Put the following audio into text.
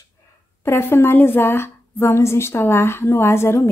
Para finalizar, vamos instalar no A06.